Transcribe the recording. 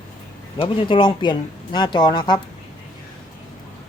เดี๋ยวผมจะลองเปลี่ยนหน้าจอนะครับ